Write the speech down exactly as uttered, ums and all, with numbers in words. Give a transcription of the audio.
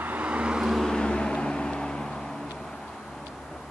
(no speech)